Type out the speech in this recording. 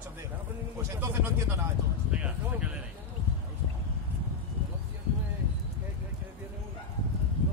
Cachondeo. Pues entonces no entiendo nada de todo. Venga, sácale.